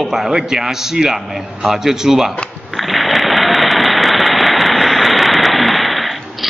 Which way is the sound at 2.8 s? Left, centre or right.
Centre.